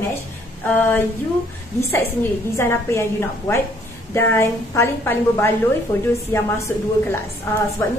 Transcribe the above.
Match, you decide sendiri design apa yang you nak buat. Dan paling-paling berbaloi for those yang masuk dua kelas. Sebab ni.